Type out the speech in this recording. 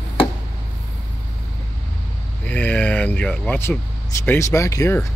And you got lots of space back here.